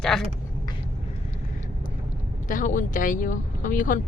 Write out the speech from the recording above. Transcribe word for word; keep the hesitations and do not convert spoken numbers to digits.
จัก แต่เขาอุ่นใจอยู่เขามีคน